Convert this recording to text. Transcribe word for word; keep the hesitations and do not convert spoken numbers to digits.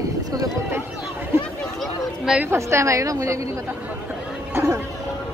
इसको क्या बोलते हैं? मैं भी first time I हूँ ना, मुझे भी नहीं पता।